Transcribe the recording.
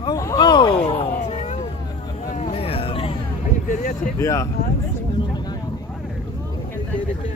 Oh! Man. Are you videotaping? Yeah.